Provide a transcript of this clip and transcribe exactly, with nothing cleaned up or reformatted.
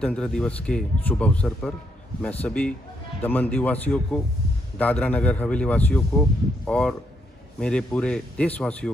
गणतंत्र दिवस के शुभ अवसर पर मैं सभी दमन दीव वासियों को, दादरा नगर हवेली वासियों को और मेरे पूरे देशवासियों।